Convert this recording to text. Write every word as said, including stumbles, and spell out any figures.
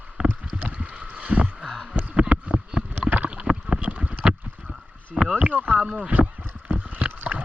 Si Yoyo kamo.